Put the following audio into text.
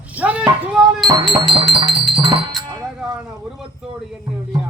சுவாலை அழகான உருவத்தோடு என்னுடைய.